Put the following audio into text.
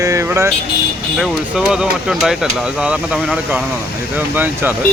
ഇവിടെ എന്റെ ഉത്സവം അതോ മറ്റോ ഉണ്ടായിട്ടല്ല, അത് സാധാരണ തമിഴ്നാട് കാണുന്നതാണ്. ഇത് എന്താണെന്ന് വെച്ചാൽ